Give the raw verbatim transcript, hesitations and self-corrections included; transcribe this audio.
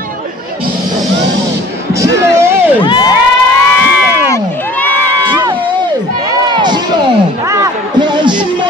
Chila, Chila, Chila, kwa heshima.